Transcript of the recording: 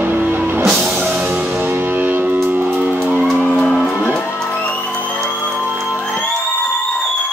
(no speech)